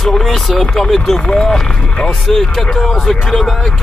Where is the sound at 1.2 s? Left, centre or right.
Centre.